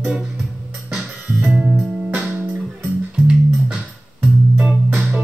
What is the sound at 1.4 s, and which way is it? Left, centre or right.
Music, right.